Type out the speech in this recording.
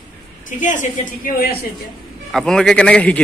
ঠিকে আছে এতিয়া, ঠিকে হৈ আছে এতিয়া। আপোনালোকে কেনেকে শিকিলে?